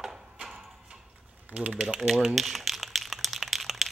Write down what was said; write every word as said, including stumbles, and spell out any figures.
A little bit of orange.